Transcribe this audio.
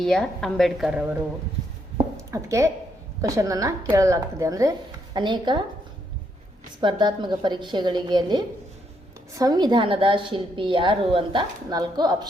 BR. Ambedkar ಅವರು. ಅದಕ್ಕೆ ಕ್ವಶನನ್ನು ಕೇಳಲಾಗ್ತದೆ. ಅಂದರೆ ಅನೇಕ ಸ್ಪರ್ಧಾತ್ಮಕ ಪರೀಕ್ಷೆಗಳಿಗೆ ಅಲ್ಲಿ ಸಂವಿಧಾನದ ಶಿಲ್ಪಿ ಯಾರು ಅಂತ ನಾಲ್ಕು ಆಪ್ಷನ್.